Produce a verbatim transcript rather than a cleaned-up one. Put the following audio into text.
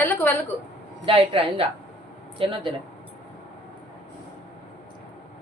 వెళ్ళకు వెళ్ళకు. దా ఇట్రా, ఇందా, తినొద్దులే.